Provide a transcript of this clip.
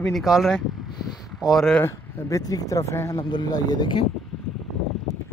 भी निकाल रहे हैं और बेहतरी की तरफ हैं अल्हम्दुलिल्लाह। ये देखें।